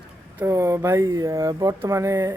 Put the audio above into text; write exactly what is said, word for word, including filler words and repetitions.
তো ভাই, আহ, বর্তমানে।